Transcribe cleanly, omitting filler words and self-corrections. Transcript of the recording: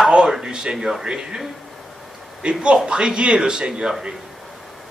Parole du Seigneur Jésus et pour prier le Seigneur Jésus.